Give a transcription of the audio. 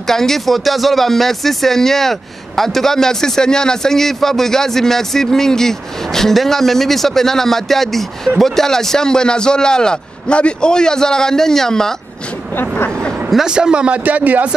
Akangi photo, azoloba: "Merci Seigneur, en tout cas merci Seigneur, nasengi Fabregas merci mingi ndenge amemi biso mpena na Matadi. Botala chambre nazolala." Ngabi oyo azalaka nde nyama na chambre ya Matadi.